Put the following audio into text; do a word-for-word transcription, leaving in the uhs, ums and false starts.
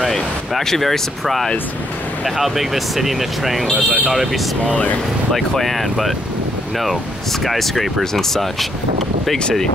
Right. I'm actually very surprised at how big this city Nha Trang was. I thought it'd be smaller, like Hoi An, but no, skyscrapers and such. Big city.